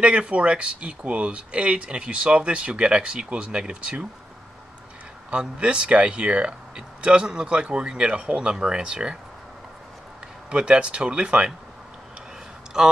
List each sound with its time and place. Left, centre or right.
0.0 s speech: right
5.3 s speech: right
10.5 s speech: centre
12.7 s speech: centre